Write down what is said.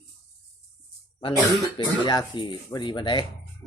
มันเป็นระยะที่บ่ดีปานใด